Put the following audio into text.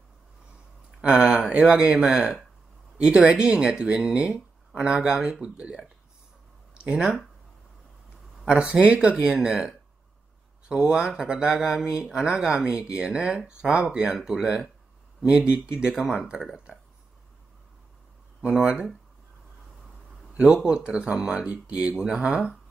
ඒ වගේම ඊට වැඩියෙන් ඇති වෙන්නේ අනාගාමී පුද්ගලයාට. එහෙනම් අර සේක කියන සෝවාන්, සකදාගාමී, අනාගාමී කියන ශ්‍රාවකයන් තුල මේ දිට්ඨි දෙකම අන්තර්ගතයි. මොනවද? ලෝකෝත්තර සම්මා දිට්ඨියේ ගුණ හා